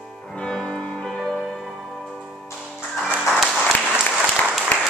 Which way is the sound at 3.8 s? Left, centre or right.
Centre.